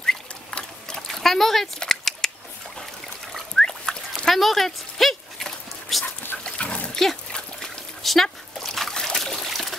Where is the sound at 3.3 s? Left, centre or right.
Centre.